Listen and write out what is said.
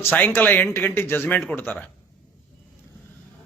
ಸಾಯಂಕಾಲ 8 ಗಂಟೆಗೆ ಜಜ್ಮೆಂಟ್ ಕೊಡ್ತಾರ.